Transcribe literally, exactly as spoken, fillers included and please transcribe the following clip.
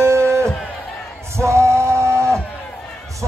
Four.